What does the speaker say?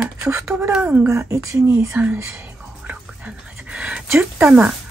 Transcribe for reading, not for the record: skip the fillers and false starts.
ソフトブラウンが1、2、3、4、5、6、7、8、10玉。